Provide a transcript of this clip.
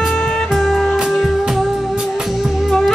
(no speech)